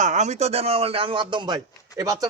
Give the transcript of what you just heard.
আমি তো দেন, আমি মাধ্যম ভাই। এই বাচ্চা।